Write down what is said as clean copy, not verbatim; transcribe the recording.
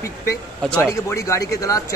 पे। अच्छा। गाड़ी के बॉडी, गाड़ी के ग्लास।